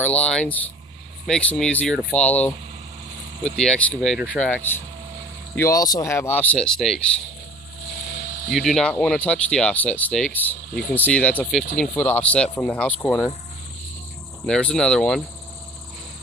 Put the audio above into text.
Our lines makes them easier to follow with the excavator tracks. You also have offset stakes. You do not want to touch the offset stakes. You can see that's a 15-foot offset from the house corner. There's another one.